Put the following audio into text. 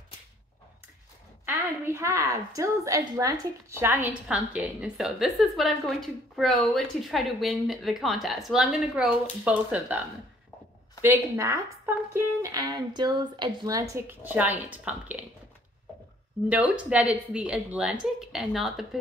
And we have Dill's Atlantic Giant Pumpkin. So this is what I'm going to grow to try to win the contest. Well, I'm going to grow both of them. Big Max Pumpkin and Dill's Atlantic Giant Pumpkin. Note that it's the Atlantic and not the